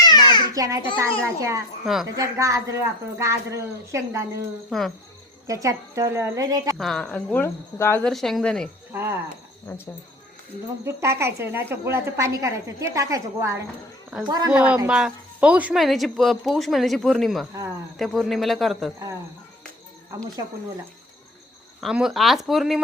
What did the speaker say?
बाजरीच्या नाही तर तांदळाच्या. त्याच्यात गाजर, आपलं गाजर, शेंगदाणं. त्याच्यात तर लय लय हा, गुळ, गाजर, शेंगदाणे. हा. अच्छा. मग दूध टाकायचं, नाही तर गुळाचं पाणी करायचं, ते टाकायचं गोड. आज पोरांना वाटायचं. पौष महिन्याची पौर्णिमा. हा. त्या पौर्णिमेला करतात. हा, अमुषा पुनवला. आज पौर्णिमा.